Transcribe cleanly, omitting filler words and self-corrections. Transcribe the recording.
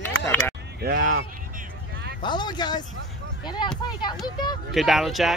Yeah. Follow it, guys. Get it outside. You got Luca. Good battle, Jack.